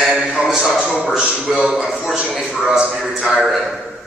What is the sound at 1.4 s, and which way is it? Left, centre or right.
A man's voice, centre.